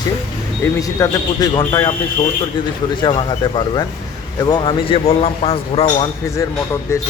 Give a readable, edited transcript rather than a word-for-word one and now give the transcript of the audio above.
এই মেশিনটাতে প্রতি ঘন্টায় আপনি 70 কেজি সরিষা ভাঙাতে পারবেন। এবং আমি যে বললাম 5 ঘোড়া ওয়ান ফেজের মোটর দিয়ে।